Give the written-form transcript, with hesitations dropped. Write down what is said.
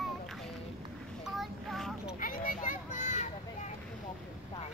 Să vezi cum o cânta.